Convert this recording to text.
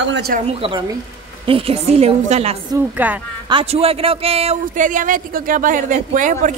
Hago una charamusca para mí. Es que sí le gusta el azúcar. A Chue creo que usted es diabético, ¿qué va a hacer después? Porque